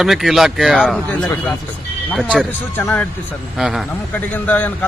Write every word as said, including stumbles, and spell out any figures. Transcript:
ಕಾರ್ಮಿಕ ಇಲಾಖೆ. ಕಾರ್ಮಿಕ ಇಲಾಖೆ ಆಫೀಸ್. ನಮ್ಮ ಆಫೀಸು ಚೆನ್ನಾಗಿ ನಡೀತೀವಿ ಸರ್. ಹಾ, ಹಾ. ನಮ್ಮ ಕಡೆಗಿಂದ ಏನು.